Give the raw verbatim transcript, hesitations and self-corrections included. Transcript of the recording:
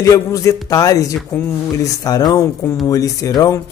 Ali alguns detalhes de como eles estarão, como eles serão.